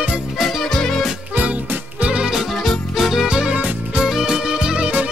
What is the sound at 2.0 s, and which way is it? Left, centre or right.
Music, right.